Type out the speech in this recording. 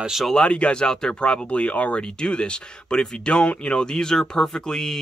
So a lot of you guys out there probably already do this, but if you don't, you know, these are perfectly